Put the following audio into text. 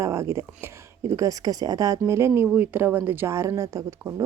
ಇದು ಗಸಗಸೆ. ಅದಾದಮೇಲೆ ನೀವು ಈ ಥರ ಒಂದು ಜಾರನ್ನು ತೆಗೆದುಕೊಂಡು.